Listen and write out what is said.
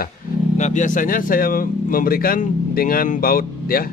Nah, biasanya saya memberikan dengan baut ya.